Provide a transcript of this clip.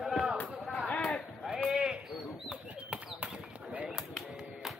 Baik.